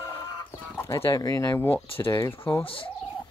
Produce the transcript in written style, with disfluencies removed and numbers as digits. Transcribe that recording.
They don't really know what to do, of course.